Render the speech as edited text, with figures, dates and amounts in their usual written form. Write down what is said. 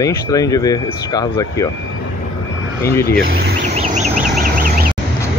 Bem estranho de ver esses carros aqui, ó. Quem diria?